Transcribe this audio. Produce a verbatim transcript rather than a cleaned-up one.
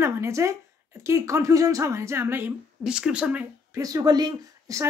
भने चाहिँ, केही कन्फ्युजन छ भने चाहिँ हामीलाई डिस्क्रिप्सनमा फेसबुकको लिङ्क।